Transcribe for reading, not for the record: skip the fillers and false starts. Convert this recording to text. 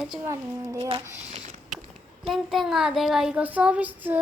해줄 말이 있는데요. 땡땡아, 내가 이거 서비스.